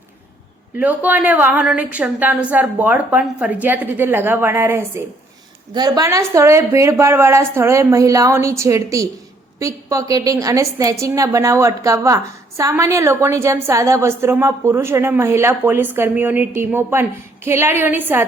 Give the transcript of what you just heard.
લોકો અને વાહનોની ક્ષમતા અનુસાર બોર્ડ પણ ફરજિયાત રીતે લગાવવાના રહેશે. ગરબાના સ્થળોએ, ભીડભાડવાળા સ્થળોએ મહિલાઓની છેડતી, પિકપોકેટિંગ અને સ્નેચિંગના બનાવો અટકાવવા સામાન્ય લોકોની જેમ સાદા વસ્ત્રોમાં પુરુષ અને મહિલા પોલીસ કર્મીઓની ટીમો પણ ખેલાડીઓની સાથે.